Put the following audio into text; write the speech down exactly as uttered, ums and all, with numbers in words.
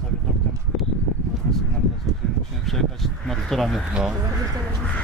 Za wiaduktem, sygnalizacja, czyli musimy przejechać nad torami. No.